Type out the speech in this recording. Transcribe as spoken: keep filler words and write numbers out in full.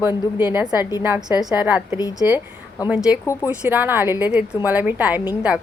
बंदूक देण्यासाठी ना अक्षरशः रात्रीचे म्हणजे खूप उशिरानं आलेले ते. तुम्हाला मी टायमिंग दाखव.